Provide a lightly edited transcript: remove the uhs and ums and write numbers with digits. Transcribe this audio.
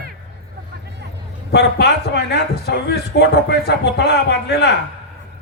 पर 5 महिन्यात 26 कोटी रुपयाचा पुतळा बांधलेला.